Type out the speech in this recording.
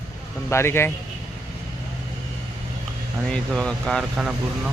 पण बारीक आहे. आणि इथं बघा कारखाना पूर्ण.